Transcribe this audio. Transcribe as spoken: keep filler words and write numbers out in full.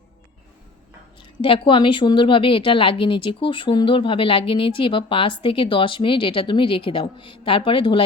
দেখো আমি সুন্দরভাবে এটা লাগিয়ে নিয়েছি, খুব সুন্দরভাবে লাগিয়ে নিয়েছি। এবার পাঁচ থেকে দশ মিনিট এটা তুমি রেখে দাও, তারপরে ধোলাই।